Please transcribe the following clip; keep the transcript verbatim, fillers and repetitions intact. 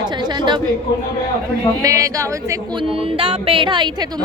अच्छा, अच्छा, बेळगावचे कुंदा पेढा इथे तुम्हाला.